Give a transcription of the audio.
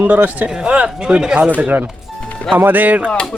সুন্দর আসছে, খুবই ভালো একটা ঘ্রাণ। আমাদের।